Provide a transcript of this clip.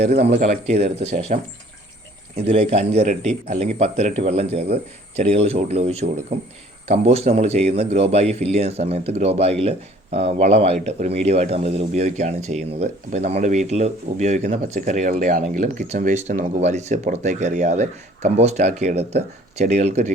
Slurry നമ്മൾ collect ചെയ്തെടുത്ത ശേഷം ഇതിലേക്ക് 5 ഇരട്ടി അല്ലെങ്കിൽ 10 ഇരട്ടി വെള്ളം ചേർത്ത് ചെടികളുടെ ചുവട്ടിൽ ഒഴിച്ചു കൊടുക്കും. കമ്പോസ്റ്റ് നമ്മൾ ചെയ്യുന്നത് ഗ്രോ ബാഗിൽ ഫില്ല് ചെയ്യുന്ന സമയത്ത് ഗ്രോ ബാഗിൽ വളമായിട്ട് ഒരു മീഡിയമായിട്ട് നമ്മളിതിൽ ഉപയോഗിക്കുകയാണ് ചെയ്യുന്നത്. അപ്പോൾ നമ്മുടെ വീട്ടിൽ ഉപയോഗിക്കുന്ന പച്ചക്കറികളുടെ ആണെങ്കിലും കിച്ചൺ വേസ്റ്റ് നമുക്ക് വലിച്ച് പുറത്തേക്ക് എറിയാതെ കമ്പോസ്റ്റാക്കിയെടുത്ത് ചെടികൾക്ക്.